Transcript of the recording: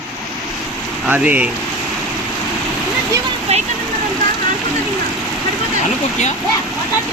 అది. అనుకోక్యా.